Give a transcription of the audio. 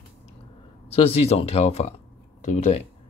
这是一种调法，对不对？